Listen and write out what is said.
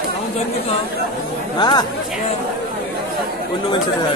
না, অন্য মানুষের।